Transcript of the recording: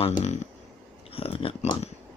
問，一問。